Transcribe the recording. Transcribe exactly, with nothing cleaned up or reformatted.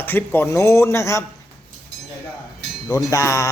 คลิปก่อนนู้นนะครับ โดนด่า